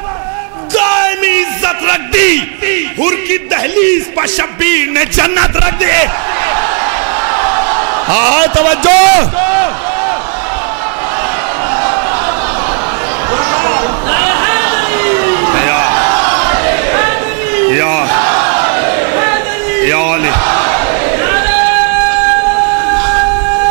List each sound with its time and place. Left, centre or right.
0.7 s a man's voice: right
7.4 s a man's voice: right
13.5 s a sound: right
17.6 s battle cry: right
21.3 s music: right
22.8 s siren: right